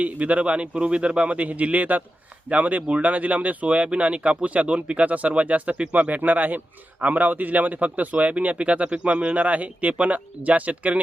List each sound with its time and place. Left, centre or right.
0.0 s speech: right